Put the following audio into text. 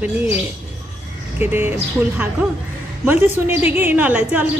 पनि के अरे फुल खाएको। मैले चाहिँ सुनेको थिएँ कि यिनीहरूलाई चाहिँ अलिकति।